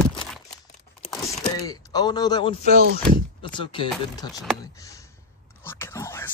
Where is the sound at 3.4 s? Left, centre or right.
Centre.